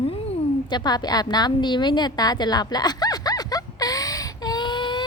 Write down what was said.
จะพาไปอาบน้ำดีไหมเนี่ยตาจะหลับแล้ว เอ๊ะ